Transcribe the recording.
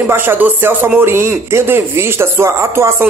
Embaixador Celso Amorim, tendo em vista sua atuação